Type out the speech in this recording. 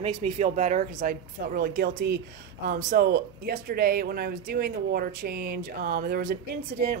It makes me feel better because I felt really guilty. So yesterday when I was doing the water change, there was an incident.